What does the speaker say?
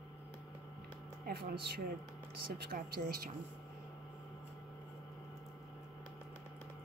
Everyone should subscribe to this channel.